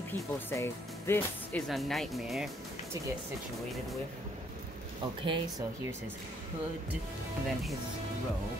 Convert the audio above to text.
People say this is a nightmare to get situated with. Okay, so here's his hood, and then his robe.